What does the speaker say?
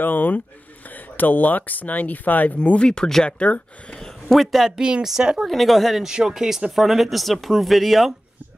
Own Deluxe 95 movie projector. With that being said, we're going to go ahead and showcase the front of it. This is a proof video.